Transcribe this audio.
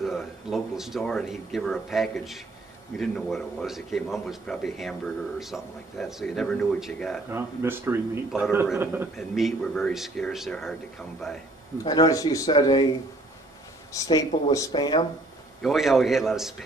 The local store, and he'd give her a package. We didn't know what it was. It came home, it was probably hamburger or something like that, so you never knew what you got. Mystery meat. Butter and meat were very scarce. They're hard to come by. I noticed you said a staple was Spam. Oh yeah, we had a lot of Spam.